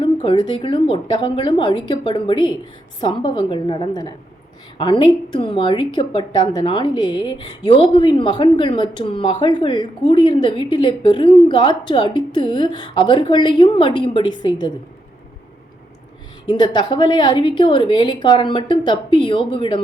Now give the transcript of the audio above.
கழுதைகளும் ஒட்டகங்களும் அழிக்கப்படும்படி சம்பவங்கள் நடந்தன. அனைத்தும் அழிக்கப்பட்ட அந்த நாளிலே யோபுவின் மகன்கள் மற்றும் மகள்கள் கூடியிருந்த வீட்டிலே பெருங்காற்று அடித்து அவர்களையும் மடியும்படி செய்தது. இந்த தகவலை அறிவிக்க ஒரு வேலைக்காரன் மட்டும் தப்பி யோபுவிடம்